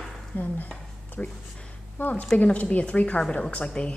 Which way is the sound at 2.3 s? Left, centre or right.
Left.